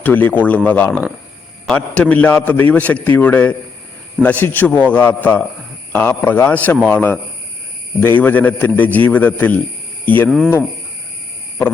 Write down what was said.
മാറ്റൊലി കൊള്ളുന്നതാണ്. മാറ്റമില്ലാത്ത ദൈവശക്തിയുടെ നശിച്ചു പോകാത്ത ആ പ്രകാശമാണ് ദൈവജനത്തിന്റെ ജീവിതത്തിൽ എന്നും.